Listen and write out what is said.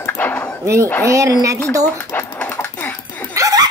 Vení, a ver, Natito.